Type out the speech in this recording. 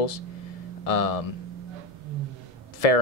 Fair.